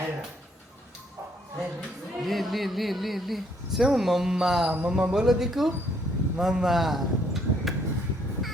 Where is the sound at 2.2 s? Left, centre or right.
Centre.